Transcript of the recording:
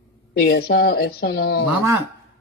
Sí, eso no. Mamá.